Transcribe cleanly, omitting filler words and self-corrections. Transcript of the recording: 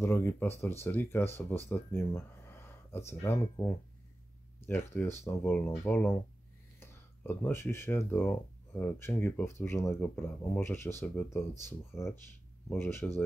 Drogi pastor Cerikas w ostatnim aceranku, jak to jest z tą wolną wolą, odnosi się do Księgi Powtórzonego Prawa. Możecie sobie to odsłuchać, może się